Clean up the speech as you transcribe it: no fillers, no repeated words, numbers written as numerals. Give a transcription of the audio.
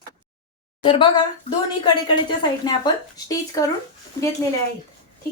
तर बघा, दोन्ही कडेकडेच्या साईडने आपण स्टिच करून घेतलेले आहेत. ठीक.